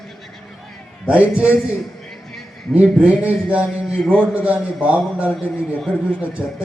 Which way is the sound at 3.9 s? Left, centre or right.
Centre.